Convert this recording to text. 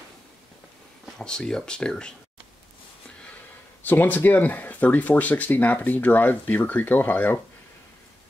I'll see you upstairs. So once again, 3460 Nappanee Drive, Beavercreek, Ohio.